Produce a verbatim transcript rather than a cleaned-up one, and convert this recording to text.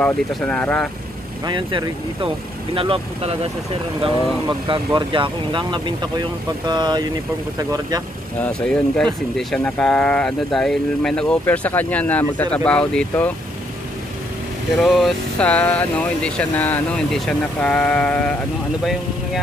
Dito sa Nara. Ngayon sir, ito, pinaluwag ko talaga siya sir hanggang Oo. magka-gwardiya ako. Hanggang nabinta ko yung pagka-uniform ko sa gwardiya. Ah, so yun guys, hindi siya naka ano dahil may nag-offer sa kanya na Yes, sir, magtatrabaho dito. Pero sa ano, hindi siya na ano, hindi siya naka ano, ano ba yung nangyari?